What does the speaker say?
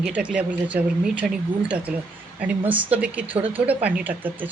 टाकल्यावर त्याच्यावर मीठ आणि गूळ टाकलं आणि मस्तपैकी थोडं थोडं पाणी टाकत.